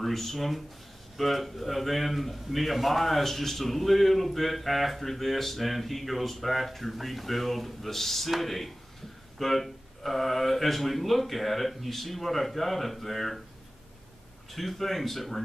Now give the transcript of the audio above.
Jerusalem. But then Nehemiah is just a little bit after this, and he goes back to rebuild the city. But as we look at it, and you see what I've got up there, two things that were